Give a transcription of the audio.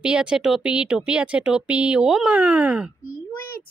টুপি আছে টুপি, টুপি আছে টুপি। ও মা, কি হয়েছে?